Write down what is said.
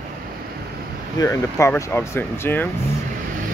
Here in the parish of St. James.